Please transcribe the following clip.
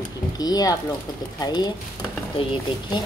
Cooking की है, आप लोगों को दिखाई है। तो ये देखें।